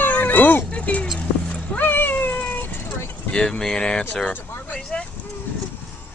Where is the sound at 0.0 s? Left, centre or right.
Left.